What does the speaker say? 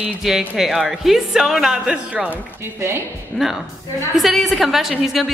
JKR. He's so not this drunk. Do you think? No. He said he has a confession. He's gonna be